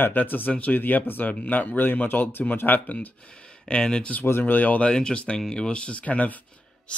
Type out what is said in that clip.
That's essentially the episode. Not really much, all too much happened, and it just wasn't really all that interesting. It was just kind of